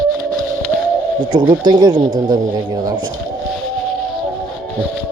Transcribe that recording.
이쪽으로 당겨주면 된다는 이야기가 나오죠.